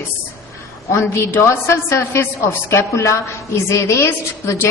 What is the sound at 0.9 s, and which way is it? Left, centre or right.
A woman's voice, left.